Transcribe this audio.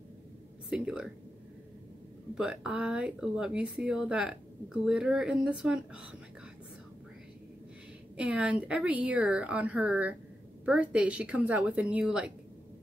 Singular. But I love, you see all that glitter in this one? Oh my god, so pretty. And every year on her birthday, she comes out with a new like